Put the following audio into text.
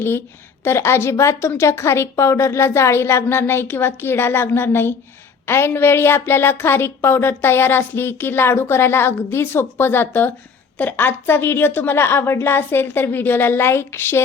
तर अजिबात तुमच्या खारीक पावडरला जाळी लागणार नाही किंवा किडा लागणार नाही. ऐनवेळी आपल्याला खारीक पावडर तयार असली की लाडू करायला अगदी सोपं जातं. तर आजचा व्हिडिओ तुम्हाला आवडला असेल तर व्हिडिओला लाईक, शेअर.